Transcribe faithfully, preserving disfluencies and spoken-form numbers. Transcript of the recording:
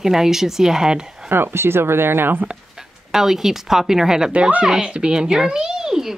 Okay, now you should see a head. Oh, she's over there now. Ellie keeps popping her head up there. What? She wants to be in here. You're mean.